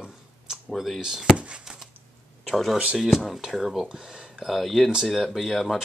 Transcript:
Were these ChargeRCs? I'm terrible. You didn't see that, but yeah, my